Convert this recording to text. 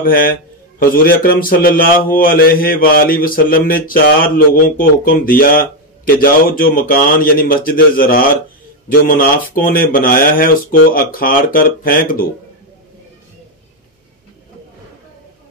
है। हुज़ूर अकरम सल्लल्लाहु अलैहि वसल्लम ने चार लोगों को हुक्म दिया कि जाओ, जो मकान यानी मस्जिद ज़रार जो मुनाफिकों ने बनाया है उसको उखाड़ कर फेंक दो।